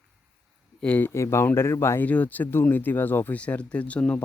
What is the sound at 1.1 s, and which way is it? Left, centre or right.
Speech, left.